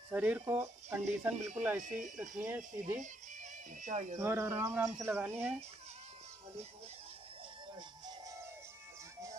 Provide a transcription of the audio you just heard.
शरीर को कंडीशन बिल्कुल ऐसी रखनी है, सीधी, और आराम आराम से लगानी है।